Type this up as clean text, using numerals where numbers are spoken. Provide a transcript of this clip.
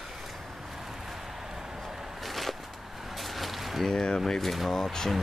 Yeah, maybe an auction.